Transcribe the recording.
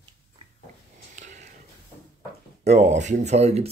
Ja, auf jeden Fall gibt es